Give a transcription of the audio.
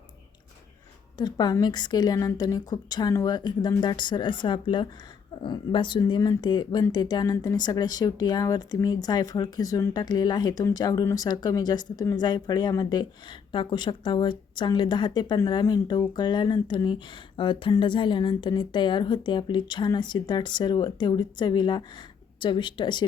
तर पहा, मिक्स केल्यानंतर खूप छान व एकदम दाटसर असं आपलं बासुंदी बनते. त्यानंतर सगळ्यात शेवटी यावरती मी जायफळ खिसून टाकलेलं आहे. तुमच्या आवडीनुसार कमी जास्त तुम्ही जायफळ यामध्ये टाकू शकता व चांगले 10 ते 15 मिनटं उकळल्यानंतर थंड झाल्यानंतर तयार होते आपली छान अशी दाटसर व तेवढीच चवीला चविष्ट अशी.